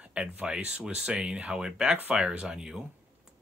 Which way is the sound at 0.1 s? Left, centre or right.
Right.